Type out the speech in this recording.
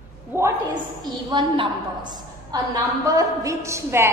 What is even numbers? A number which